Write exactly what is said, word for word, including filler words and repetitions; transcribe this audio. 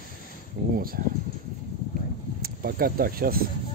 Вот. Пока так. Сейчас.